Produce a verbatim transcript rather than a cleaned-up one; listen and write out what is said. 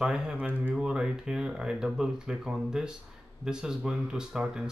I have NVivo right here. I double click on this. This is going to start.